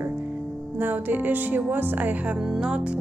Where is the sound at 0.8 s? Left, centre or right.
Right.